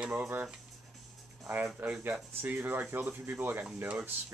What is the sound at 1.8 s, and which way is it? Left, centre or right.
Speech, right.